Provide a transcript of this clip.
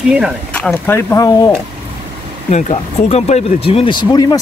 綺麗なね、パイプ板を、なんか、交換パイプで自分で絞りまし